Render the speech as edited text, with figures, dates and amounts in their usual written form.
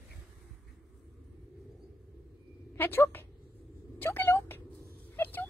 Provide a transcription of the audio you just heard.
Hej, Tuk. Tukkeluk. Hej, Tuk.